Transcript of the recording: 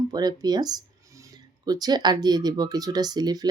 পরে পেঁয়াজ কুচি আর দিয়ে দিব কিছুটা চিলি।